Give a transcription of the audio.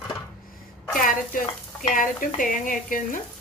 ക്യാരറ്റും തേങ്ങയൊക്കെ ഒന്ന്